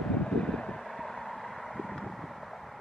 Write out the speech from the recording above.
(no speech)